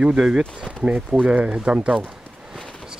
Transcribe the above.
De 8, mais pour le Domtar. Parce